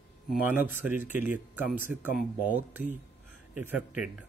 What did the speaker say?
मानव शरीर के लिए कम से कम बहुत ही इफेक्टेड।